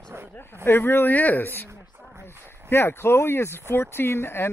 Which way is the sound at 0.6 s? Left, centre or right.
Left.